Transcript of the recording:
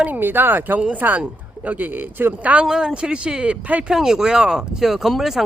입니다. 경산. 여기 지금 땅은 78평이고요. 지금 건물.